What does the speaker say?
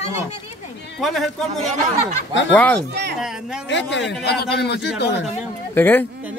¿Cuál es el colmo de Armando? ¿Cuál? Este, limoncito. ¿De qué?